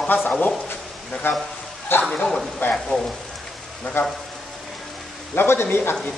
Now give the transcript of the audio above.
พระสาวกนะครับ ก็จะมีทั้งหมดอีก8องค์ นะครับ แล้วก็จะมีอัฐิ